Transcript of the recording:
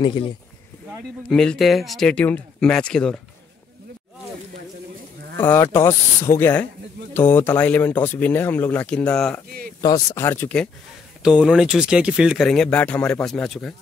के लिए मिलते हैं, stay tuned match के दौरान। टॉस हो गया है तो तला 11 टॉस विन है। हम लोग नाकिंदा टॉस हार चुके हैं, तो उन्होंने चूज़ किया कि फील्ड करेंगे। बैट हमारे पास में आ चुका है।